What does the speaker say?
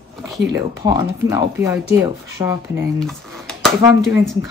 Cute little pot, and I think that would be ideal for sharpenings. If I'm doing some